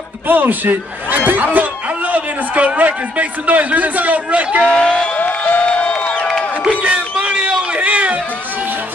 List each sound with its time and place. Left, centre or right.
0.3 s a man's voice: right
4.6 s speech: centre
5.2 s music: left
5.7 s music: left
6.9 s a sound: right